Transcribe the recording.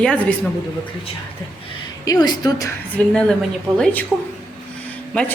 Я, звісно, буду виключати. І ось тут звільнили мені поличку. Бачите?